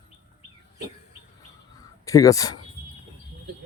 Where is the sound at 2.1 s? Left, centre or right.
Centre.